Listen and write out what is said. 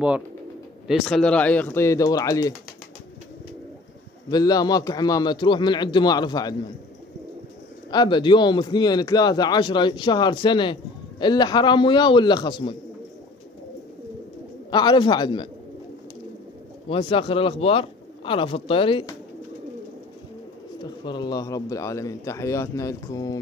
ليش تخلي راعي خطيه يدور عليه؟ بالله ماكو حمامه تروح من عنده ما اعرفها عند من أبد. يوم 2 3 10 شهر سنة الا حرام وياه ولا خصمي اعرفها عند من. وهسه آخر الأخبار عرف الطيري. استغفر الله رب العالمين. تحياتنا لكم.